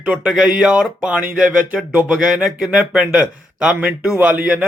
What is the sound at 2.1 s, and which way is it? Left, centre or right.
Speech, centre.